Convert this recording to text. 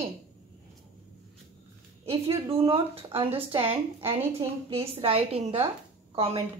If you do not understand anything, please write in the comment.